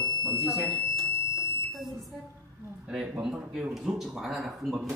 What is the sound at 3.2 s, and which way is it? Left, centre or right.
Speech, centre.